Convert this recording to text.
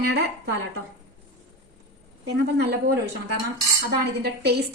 തേങ്ങയുടെ പാലാട്ടോ. തേങ്ങാപ്പാൽ നല്ലപോലെ ഒഴിച്ചണം, കാരണം അതാണ് ഇതിന്റെ ടേസ്റ്റ്.